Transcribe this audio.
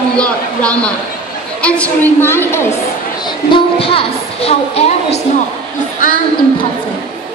Lord Rama, and to remind us, no past, however small, is unimportant.